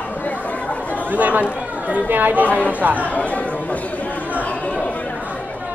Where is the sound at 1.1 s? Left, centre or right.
Right.